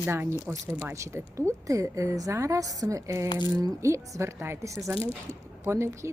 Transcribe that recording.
Дані ось ви бачите тут зараз, і звертайтеся по необхідності.